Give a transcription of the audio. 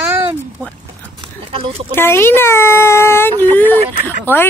Nakaluto ko na. Kainan! Oy,